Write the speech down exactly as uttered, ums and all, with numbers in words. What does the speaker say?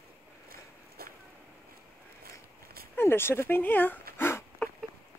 And it should have been here.